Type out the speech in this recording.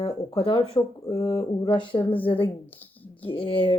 O kadar çok uğraşlarınız ya da